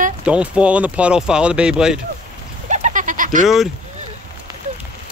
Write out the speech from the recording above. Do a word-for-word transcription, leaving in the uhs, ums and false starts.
Don't fall in the puddle. Follow the Beyblade. Dude.